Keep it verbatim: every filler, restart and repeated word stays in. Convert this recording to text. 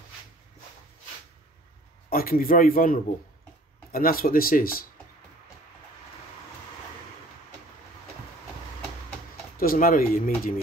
I can be very vulnerable, and that's what this is. Doesn't matter your medium.